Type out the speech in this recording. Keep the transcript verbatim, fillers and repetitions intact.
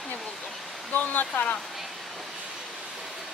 Ne buldum? Donna Karan.